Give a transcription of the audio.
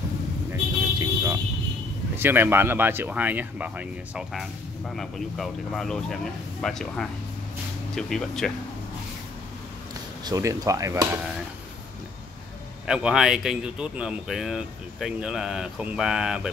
Đây, điều chỉnh rõ. Chiếc này bán là 3,2 triệu nhé, bảo hành 6 tháng. Các bác nào có nhu cầu thì các ba lô cho em nhé, 3,2 triệu, chưa phí vận chuyển. Số điện thoại và em có hai kênh YouTube, một cái kênh nữa là 03.